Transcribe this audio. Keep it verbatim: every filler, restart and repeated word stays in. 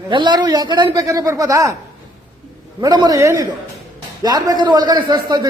ಎಲ್ಲರೂ ಯಾವ ಕಡೆ ಬೇಕಾದ್ರೆ ಬರ್ಬೋದಾ ಮೇಡಮ್ ಅವ್ರೆ? ಏನಿದು? ಯಾರು ಬೇಕಾದ್ರೂ ಒಳಗಡೆ ಸೇರಿಸ್ತಾ ಇದ್ದೀರಿ.